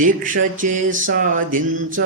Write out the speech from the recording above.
దీక్షచే సాధించ.